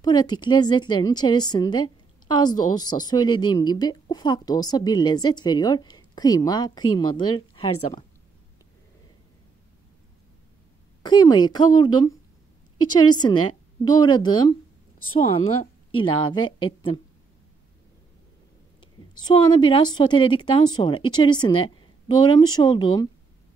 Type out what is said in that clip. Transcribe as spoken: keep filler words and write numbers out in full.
Pratik lezzetlerin içerisinde az da olsa, söylediğim gibi ufak da olsa bir lezzet veriyor. Kıyma kıymadır her zaman. Kıymayı kavurdum. İçerisine doğradığım soğanı ilave ettim. Soğanı biraz soteledikten sonra içerisine doğramış olduğum